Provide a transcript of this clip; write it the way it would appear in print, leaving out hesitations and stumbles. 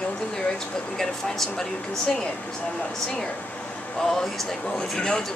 Know the lyrics, but we got to find somebody who can sing it because I'm not a singer. Well, he's like, well, if you know the